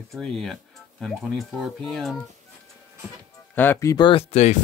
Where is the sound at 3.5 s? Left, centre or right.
Left.